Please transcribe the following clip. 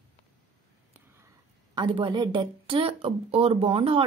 അതുപോലെ debt or bond.